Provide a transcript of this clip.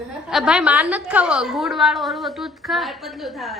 એ ભાઈ, માર નથી ખાવો ગુડ વાળો હલવો, તું જ ખા. પતલું થવા.